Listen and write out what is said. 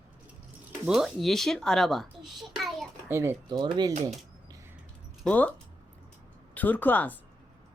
Bu yeşil araba. Yeşil araba. Evet, doğru bildin. Bu turkuaz.